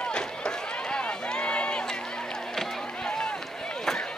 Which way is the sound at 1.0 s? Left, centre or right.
Left.